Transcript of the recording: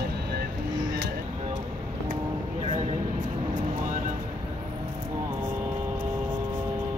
الذين المغضوب عليهم ولا.